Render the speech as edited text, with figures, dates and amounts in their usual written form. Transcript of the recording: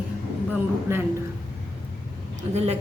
Bamboo plant. ಅದೆಲ್ಲ.